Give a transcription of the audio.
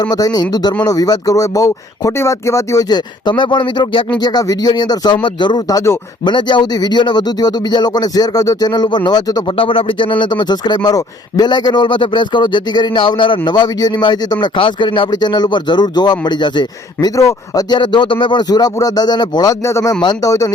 ધર્મ થઈને હિન્દુ ધર્મનો વિવાદ કરવો એ બહુ ખોટી વાત કહેવાતી હોય છે. તમે પણ મિત્રો ક્યાંક ને ક્યાંક આ વિડીયોની અંદર સહમત જરૂર થાજો. બને ત્યાં સુધી વિડીયોને વધુથી વધુ બીજા લોકોને શેર કરજો. ચેનલ ઉપર નવા છો તો ફટાફટ આપણી ચેનલને તમે સબસ્ક્રાઇબ મારો, bell icon all માથે પ્રેસ કરો, જેથી કરીને આવનારા નવા વિડીયોની માહિતી તમને ખાસ કરીને આપણી ચેનલ ઉપર જરૂર જોવા મળી જશે. મિત્રો, અત્યારે જો તમે પણ સુરાપુરા દાદાને ભોળાદને તમે માનતા હોય તો.